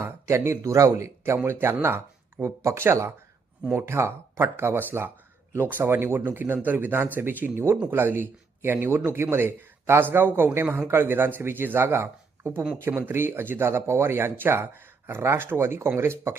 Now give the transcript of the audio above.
त्यांनी दुरावले. त्यामुळे त्यांना व पक्षाला मोठा फटका बसला. लोकसभा निवडणुकीनंतर विधानसभेची निवडणूक लागली. या निवडणुकीमध्ये तासगाव कवठे महांकाळ विधानसभेची जागा उपमुख्यमंत्री अजितदादा पवार यांच्या राष्ट्रवादी काँग्रेस पक्ष.